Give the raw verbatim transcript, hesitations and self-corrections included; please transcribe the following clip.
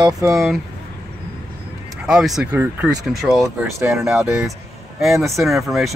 Cell phone, obviously cruise control is very standard nowadays, and the center information.